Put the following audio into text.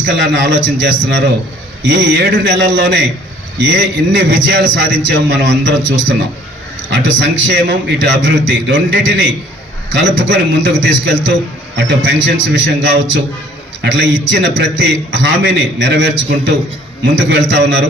తీసుకెళ్లాలని ఆలోచన చేస్తున్నారో ఈ 7 నెలల్లోనే ఎన్ని విజయాలు సాధించామో మనం అందరం చూస్తున్నాం. అటు సంక్షేమం, ఇటు అభివృద్ధి రెండింటిని కలుపుకొని ముందుకు తీసుకెళ్తూ అటు పెన్షన్స్ విషయం కావచ్చు, అట్లా ఇచ్చిన ప్రతి హామీని నెరవేర్చుకుంటూ ముందుకు వెళ్తా ఉన్నారు.